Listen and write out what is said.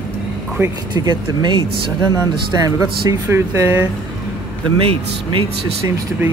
Quick to get the meats. I don't understand. We've got seafood there. The meats. Meats just seems to be